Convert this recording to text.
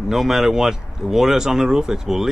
No matter what the water is on the roof, it will leak.